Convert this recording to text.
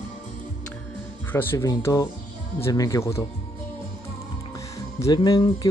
フラッシュ瓶と全面強化と。全面強